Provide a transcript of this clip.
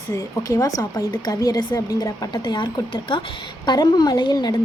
ஓகேவா? ஸோ அப்போ இது கவியரசு அப்படிங்கிற பட்டத்தை யார் கொடுத்துருக்கா? பரம்பு மலையில் நடந்த